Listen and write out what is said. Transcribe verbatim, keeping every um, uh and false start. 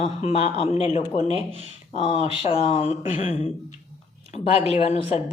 માં અમને લોકોને ભાગ લેવાનું સદ.